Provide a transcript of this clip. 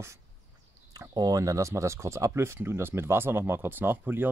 Und dann lassen wir das kurz ablüften, tun das mit Wasser nochmal kurz nachpolieren.